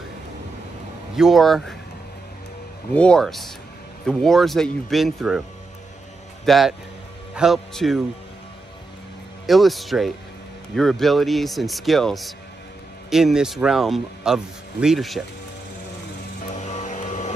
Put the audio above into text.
Your wars, the wars that you've been through that help to illustrate your abilities and skills in this realm of leadership.